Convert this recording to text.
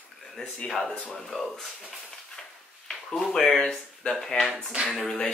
Let's see how this one goes. Who wears the pants in the relationship?